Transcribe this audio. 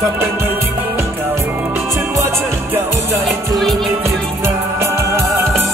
ทำเป็นไม่ยิ่งเหมือนเก่าฉันว่าฉันเดาใจเธอไม่ผิดนะ